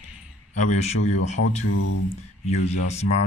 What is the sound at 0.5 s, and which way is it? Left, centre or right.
Speech, centre.